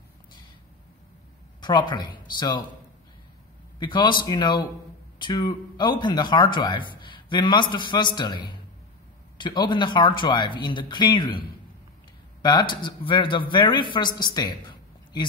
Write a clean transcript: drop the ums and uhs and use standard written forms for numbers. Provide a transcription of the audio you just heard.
properly. So, because you know, to open the hard drive, we must firstly to open the hard drive in the clean room. But the very first step is